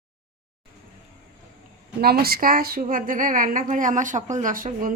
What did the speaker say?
নমস্কার, সুভদ্রা রান্নাঘরে আমার সকল দর্শক বন্ধু।